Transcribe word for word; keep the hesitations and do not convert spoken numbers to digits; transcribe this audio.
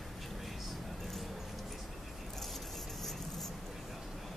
To raise uh, their goal of basically fifty thousand dollars. I think they've raised over forty thousand dollars.